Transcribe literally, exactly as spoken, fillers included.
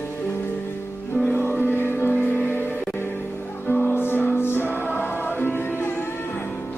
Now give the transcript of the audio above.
流眼泪，好像下雨。